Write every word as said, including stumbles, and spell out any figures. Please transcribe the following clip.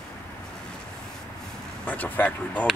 That's a factory ball.